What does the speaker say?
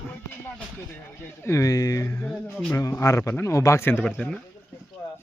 ఇవి 6 రూపాయలు. ఓ బాక్స్ ఎంత పడుతుంది?